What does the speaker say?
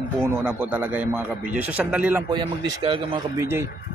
Puno na po talaga yung mga ka-BJ. So sandali lang po yan magdiskarga mga ka-BJ.